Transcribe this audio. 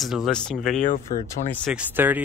This is the listing video for 2630.